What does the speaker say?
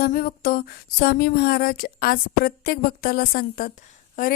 स्वामी भक्तो, स्वामी महाराज आज प्रत्येक भक्ताला सांगतात, अरे.